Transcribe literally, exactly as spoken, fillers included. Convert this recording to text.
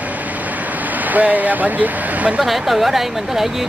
Về bệnh viện, mình có thể từ ở đây mình có thể di.